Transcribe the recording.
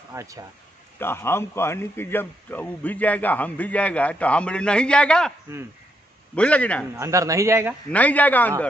अच्छा। तो हम कहनी कि जब वो भी जाएगा हम भी जाएगा, तो हम बोले नहीं जाएगा। बुझल कि ना? अंदर नहीं जाएगा। नहीं जाएगा अंदर।